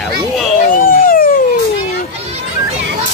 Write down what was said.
Whoa!